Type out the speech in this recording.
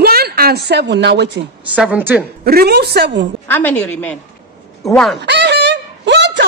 1 and 7 now waiting. 17. Remove 7. How many remain? 1. 1.